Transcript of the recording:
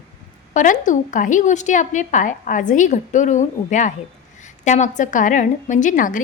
परंतु काही गोष्टी आपले पाय आजही घट्ट रोवून उभ्या आहेत. त्यामागचं कारण म्हणजे नागरिक.